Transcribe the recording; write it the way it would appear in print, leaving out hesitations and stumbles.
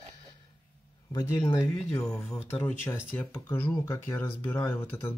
В отдельное видео, во второй части, я покажу, как я разбираю вот этот